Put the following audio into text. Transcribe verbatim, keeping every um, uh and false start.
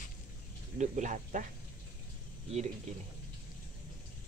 Duduk belah atas, dia duduk gini.